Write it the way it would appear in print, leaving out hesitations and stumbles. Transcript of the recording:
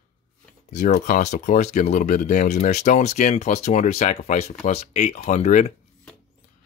0 cost, of course. Getting a little bit of damage in there. Stone Skin, plus 200. Sacrifice for plus 800.